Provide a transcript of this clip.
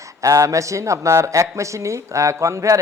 Machine আপনার এক মেশিনই conveyor.